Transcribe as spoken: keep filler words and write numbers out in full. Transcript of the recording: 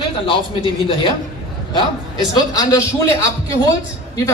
Dann laufen wir dem hinterher. Ja? Es wird an der Schule abgeholt, wie bei